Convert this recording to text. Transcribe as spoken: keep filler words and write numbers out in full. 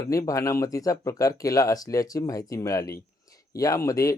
भानामतीचा प्रकार केला असल्याची माहिती मिळाली. यामध्ये.